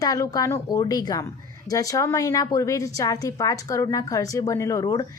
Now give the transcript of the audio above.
તાલુકાનું ઓરડી ગામ, જ્યાં 6 મહિના પૂર્વે જ 4થી 5 કરોડના ખર્ચે બનેલો રોડ.